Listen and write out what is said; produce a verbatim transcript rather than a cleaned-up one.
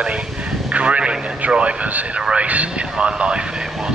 Many grinning drivers in a race in my life. It was.